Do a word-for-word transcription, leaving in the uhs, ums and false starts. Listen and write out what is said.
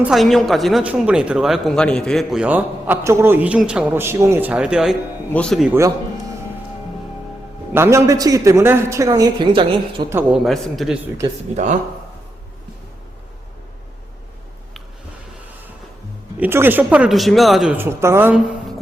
사 인용까지는 충분히 들어갈 공간이 되겠고요. 앞쪽으로 이중창으로 시공이 잘 되어 있는 모습이고요. 남향 배치이기 때문에 채광이 굉장히 좋다고 말씀드릴 수 있겠습니다. 이쪽에 소파를 두시면 아주 적당한